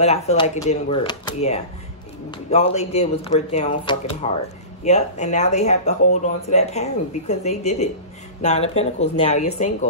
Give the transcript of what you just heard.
But I feel like it didn't work. Yeah. All they did was break their own fucking heart. Yep. And now they have to hold on to that pain because they did it. Nine of Pentacles. Now you're single.